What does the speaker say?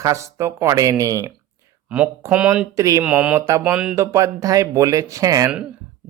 বরখাস্ত করেনি। মুখ্যমন্ত্রী মমতা বন্দ্যোপাধ্যায় বলেছেন।